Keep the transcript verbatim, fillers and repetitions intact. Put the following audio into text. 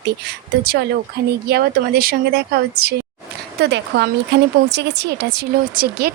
তো চলো, ওখানে গিয়ে আবার তোমাদের সঙ্গে দেখা হচ্ছে। তো দেখো, আমি এখানে পৌঁছে গেছি। এটা ছিল হচ্ছে গেট।